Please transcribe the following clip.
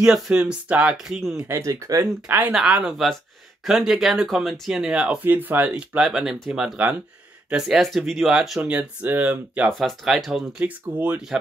Tierfilmstar kriegen hätte können. Keine Ahnung was. Könnt ihr gerne kommentieren her. Auf jeden Fall, ich bleibe an dem Thema dran. Das erste Video hat schon jetzt ja, fast 3000 Klicks geholt. Ich habe